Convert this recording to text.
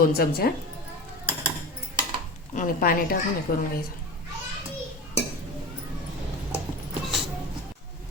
2 चमचे आणि पाणी टाकून हे करून घ्यायचं.